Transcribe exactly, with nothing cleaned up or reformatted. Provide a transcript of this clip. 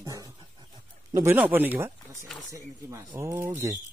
Nembe napa niki, Pak? Resik-resik niki, Mas. Oh, nggih.